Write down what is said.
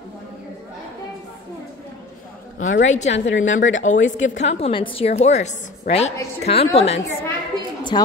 All right, Jonathan, remember to always give compliments to your horse, right? Compliments. Tell